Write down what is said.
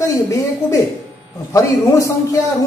કરીએ, 2 એકુ 2, પણ ફરી ઋણ સંખ્યા.